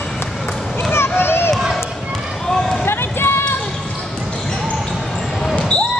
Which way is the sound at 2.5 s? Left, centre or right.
Centre.